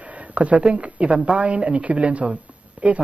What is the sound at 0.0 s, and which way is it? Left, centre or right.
Speech, right.